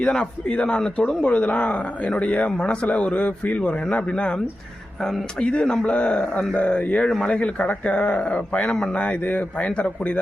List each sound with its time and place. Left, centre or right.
0.0 s a man's voice: centre
5.4 s a man's voice: centre
8.6 s a man's voice: centre
9.2 s a man's voice: left